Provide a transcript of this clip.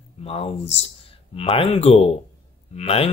موز. Mango.